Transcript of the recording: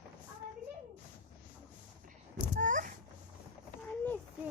Alabilir miyim? Annesi.